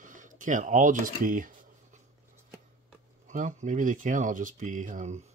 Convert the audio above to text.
Can't all just be, well, maybe they can all just be